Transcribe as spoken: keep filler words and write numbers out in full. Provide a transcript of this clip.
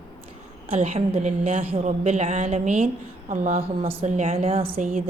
അൽഹംദുലില്ലാഹി റബ്ബിൽ ആലമീൻ. അല്ലാഹുമ്മ സ്വല്ലി അലാ സയ്യിദ്.